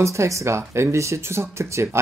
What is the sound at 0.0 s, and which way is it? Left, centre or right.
Speech, right.